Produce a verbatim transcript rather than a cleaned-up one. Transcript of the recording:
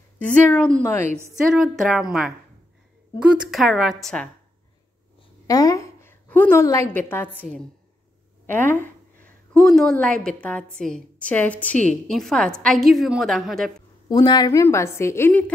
Zero noise, zero drama, good character. Eh? Who no like better thing? Eh? Who no like better thing? Chef T. In fact, I give you more than one hundred. Una remember say anytime.